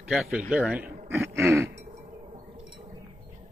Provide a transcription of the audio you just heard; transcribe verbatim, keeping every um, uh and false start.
Catfish there, ain't it?